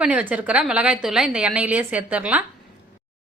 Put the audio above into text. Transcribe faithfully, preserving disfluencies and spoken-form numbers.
பண்ணி வச்சுருக்கிற மிளகாய்த்தூளை இந்த எண்ணெயிலேயே சேர்த்துடலாம்.